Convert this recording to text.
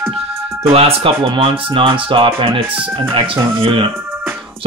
the last couple of months nonstop, and it's an excellent unit.